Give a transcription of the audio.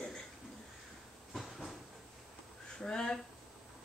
Shrek.